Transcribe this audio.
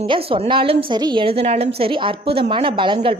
சொன்னாலும் சரி எழுதினாலும் சரி அற்புதமான பலன்கள்.